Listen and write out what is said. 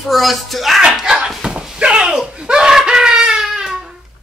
For us to... Ah, God! No! Ah!